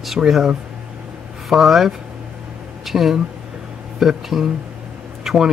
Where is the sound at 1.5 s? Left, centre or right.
Centre.